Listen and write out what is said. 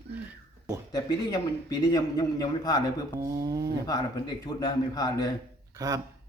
แต่ปีนี้ยังไม่พลาดเลยเพื่อ อ๋อ ไม่พลาดเลยเป็นเลขชุดนะไม่พลาดเลย ครับ